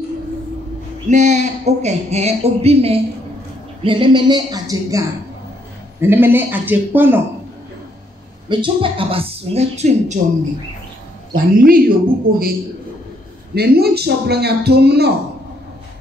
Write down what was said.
Nɛ o kɛ hɛɛ o bimɛ, nɛ nɛmɛ nɛ a je Ga, nɛ nɛmɛ nɛ a je kpɔ nɔ. Mɛ tsuo pɛ a ba su ngɛ tue mi jɔmi. Wa nui yo bu ko he. Nɛ Nuŋtsɔ, blɔ nya tomi nɛ ɔ,